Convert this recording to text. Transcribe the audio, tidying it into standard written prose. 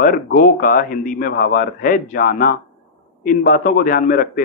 पर गो का हिंदी में भावार्थ है जाना। इन बातों को ध्यान में रखते।